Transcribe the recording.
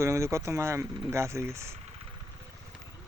মধ্যে কত গাছ হয়ে গেছে।